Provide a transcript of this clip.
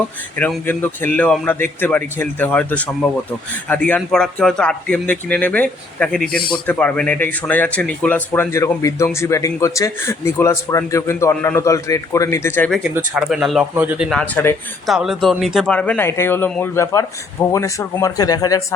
এরকম কিন্তু খেললেও আমরা দেখতে পারি খেলতে হয়তো সম্ভবত। আর রিয়ান পরাগকে হয়তো RTM দিয়ে কিনে নেবে, তাকে রিটেন করতে পারবে না, এটাই শোনা যাচ্ছে। নিকোলাস পুরান যেরকম বিধ্বংসী ব্যাটিং করছে, নিকোলাস পুরানকেও কিন্তু অন্যান্য দল ট্রেড করে নিতে চাইবে, কিন্তু ছাড়বে না। লখনৌ যদি না ছাড়ে তাহলে তো নিতে পারবে না, এটাই হলো মূল ব্যাপার। ভুবনেশ্বর কুমারকে দেখা যাক।